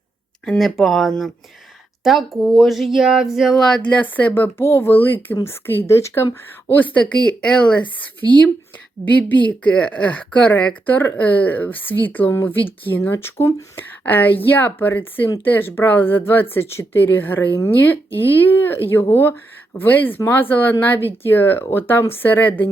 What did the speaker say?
Непогано. Також я взяла для себе по великим скидочкам ось такий LSF BB коректор в світлому відтіночку. Я перед цим теж брала за 24 гривні і його весь змазала навіть отам всередині.